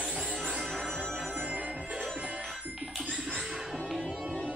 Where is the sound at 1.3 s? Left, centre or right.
Right.